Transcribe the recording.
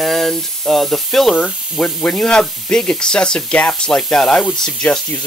And the filler, when you have big excessive gaps like that, I would suggest using